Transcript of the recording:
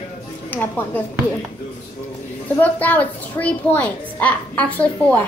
And that point goes to you. So both now it's 3 points. Actually 4.